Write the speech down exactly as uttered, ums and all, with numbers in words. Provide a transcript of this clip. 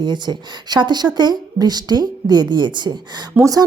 দিয়েছে, সাথে সাথে বৃষ্টি দিয়ে দিয়েছে। মুসা।